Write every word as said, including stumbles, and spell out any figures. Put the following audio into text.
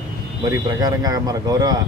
మరి ఈ ప్రకారంగా మన గౌరవ.